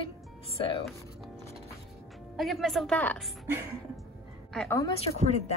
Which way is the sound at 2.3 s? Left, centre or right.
Centre.